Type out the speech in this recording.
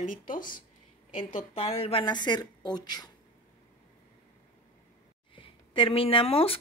En total van a ser 8. Terminamos.